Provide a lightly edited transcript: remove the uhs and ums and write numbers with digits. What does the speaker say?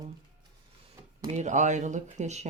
Bir ayrılık yaşayan.